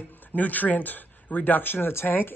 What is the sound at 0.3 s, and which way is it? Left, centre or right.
Speech, left.